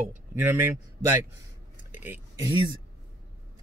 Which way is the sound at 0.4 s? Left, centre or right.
Centre.